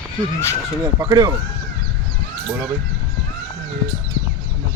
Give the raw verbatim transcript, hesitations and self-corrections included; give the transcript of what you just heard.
શું થયું? સુનિલ પકડ્યો. બોલો ભાઈ. એ.